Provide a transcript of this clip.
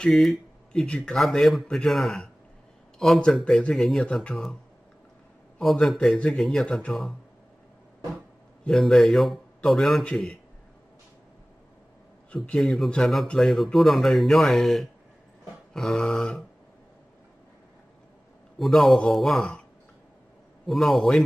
Chỉ一直干的不就呢，安静得这个业当中，安静得这个业当中，现在有到两去，就建议都才那来都多当这有鸟哎，啊，有那好嘛，有那好。